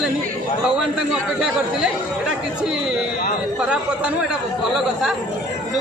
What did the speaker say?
ଭଗବାନ ତାଙ୍କୁ ଅପେକ୍ଷା କରିଥିଲେ। ଏଇଟା କିଛି ଖରାପ କଥା ନୁହଁ, ଏଇଟା ଭଲ କଥା।